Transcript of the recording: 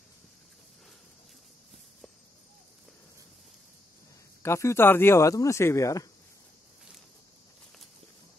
काफी उतार दिया हुआ तुमने सेब यार।